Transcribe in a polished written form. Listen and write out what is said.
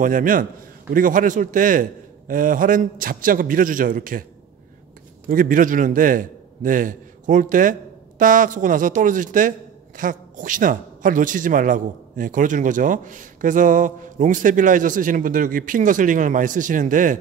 뭐냐면 우리가 활을 쏠 때 활은 잡지 않고 밀어주죠. 이렇게 밀어주는데, 네, 그럴 때 딱 쏘고 나서 떨어질 때 탁 혹시나 활 놓치지 말라고, 네, 걸어주는 거죠. 그래서 long stabilizer 쓰시는 분들 여기 finger sling을 많이 쓰시는데.